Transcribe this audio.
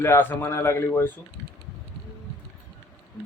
असं म्हणायला लागली वैसू.